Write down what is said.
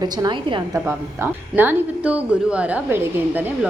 ಚೆನ್ನಾಗಿದ್ದೀರಾ ಅಂತ ಭಾವಿಸ್ತಾ, ನಾನಿವತ್ತು ಗುರುವಾರ ಬೆಳಗ್ಗೆಯಿಂದನೇ.